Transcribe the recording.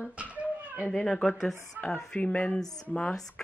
And then I got this Freeman's mask.